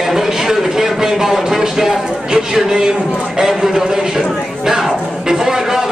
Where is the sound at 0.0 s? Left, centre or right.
Centre.